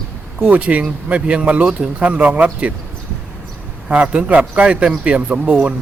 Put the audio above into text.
กู้ชิงไม่เพียงบรรลุถึงขั้นรองรับจิต หากถึงกลับใกล้เต็มเปี่ยมสมบูรณ์